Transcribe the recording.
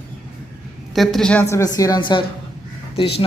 33 answer হবে C এর answer. 30।